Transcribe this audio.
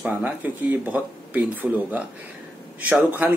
पाना, क्योंकि ये बहुत पेनफुल होगा। शाहरुख खान।